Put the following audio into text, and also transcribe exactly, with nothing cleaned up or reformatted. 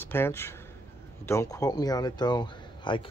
Pinch. Don't quote me on it though. I